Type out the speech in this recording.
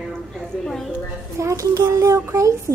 Right. So I can get a little crazy.